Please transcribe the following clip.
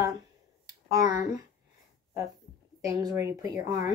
Arm of things where you put your arm.